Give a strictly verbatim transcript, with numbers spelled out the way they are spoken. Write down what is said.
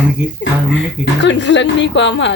ไม่กินเออไม่ได้กิน คนกำลังมีความหัก